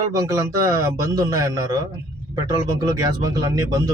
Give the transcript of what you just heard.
బంకులంతా బంద్ ఉన్నాయన్నారు. Petrol బంకులు, gas బంకులు అన్నీ బంద్.